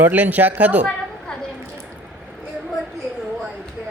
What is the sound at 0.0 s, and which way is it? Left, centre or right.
Speech, right.